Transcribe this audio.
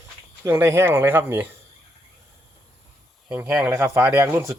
เครื่องได้แห้งเลยครับนี่ แห้งๆเลยครับฝาแดงรุ่นสุด